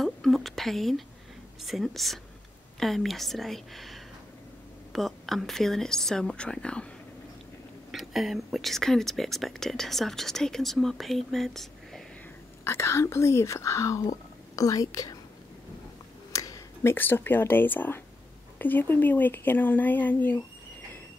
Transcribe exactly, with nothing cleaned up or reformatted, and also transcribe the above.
Much pain since um, yesterday, but I'm feeling it so much right now, um, which is kind of to be expected. So I've just taken some more pain meds. I can't believe how like mixed up your days are, because you're going to be awake again all night, aren't you?